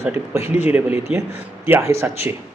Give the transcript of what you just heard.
पहिली जी लेवल येते ती आहे 700.